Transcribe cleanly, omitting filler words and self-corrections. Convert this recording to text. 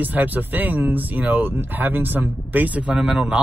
These types of things, you know, having some basic fundamental knowledge.